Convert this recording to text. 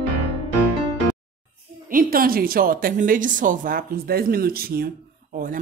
Então, gente, ó, terminei de sovar por uns 10 minutinhos. Olha,